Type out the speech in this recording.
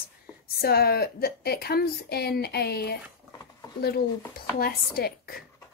So it comes in a little plastic